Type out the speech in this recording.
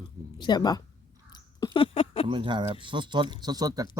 แซ่บบ่ ธรรมชาติแบบสดสดสดสดๆจาก